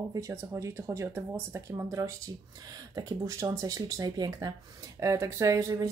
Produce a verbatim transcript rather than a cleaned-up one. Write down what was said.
Wiecie, o co chodzi? To chodzi o te włosy, takie mądrości, takie błyszczące, śliczne i piękne. E, także jeżeli będzie